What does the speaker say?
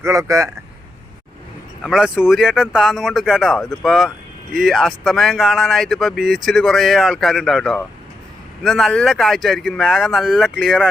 കളൊക്കെ നമ്മളെ സൂര്യേട്ടൻ താന്നുകൊണ്ട് കേട്ടോ. ഇതിപ്പോൾ ഈ അസ്തമയം കാണാനായിട്ട് ഇപ്പോൾ ബീച്ചിൽ കുറേ ആൾക്കാരുണ്ടാവും കേട്ടോ. ഇന്ന് നല്ല കാഴ്ചയായിരിക്കും, മേഘം നല്ല ക്ലിയർ.